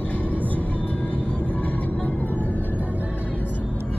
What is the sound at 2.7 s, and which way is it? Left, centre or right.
Music, right.